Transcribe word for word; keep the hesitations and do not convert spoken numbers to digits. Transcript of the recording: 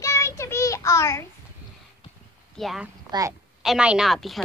Going to be ours. Yeah, but it might not because.